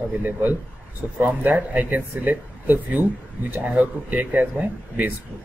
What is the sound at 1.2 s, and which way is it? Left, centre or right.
Speech, right.